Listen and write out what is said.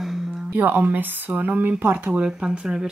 Io ho messo, non mi importa quello che pensano le persone.